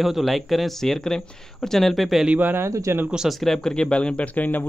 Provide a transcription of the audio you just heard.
हो तो लाइक करें, शेयर करें और चैनल पे पहली बार आए तो चैनल को सब्सक्राइब करके bell icon press करें।